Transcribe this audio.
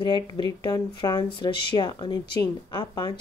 Great Britain, France, Russia અને ચીન આ પાંચ.